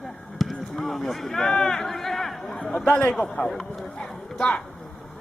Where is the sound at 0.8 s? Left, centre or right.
Centre.